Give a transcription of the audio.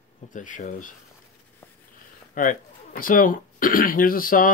Hope that shows. Alright, so here's a saw.